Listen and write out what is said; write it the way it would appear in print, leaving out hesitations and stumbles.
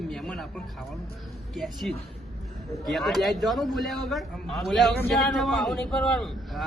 મહેમાન આપણને ખાવાનું કહેશે જ. કે તો બે જ જવાનું બોલ્યા વગર. બોલ્યા વગર બેસી જવાનું. નહીં કરવાનું.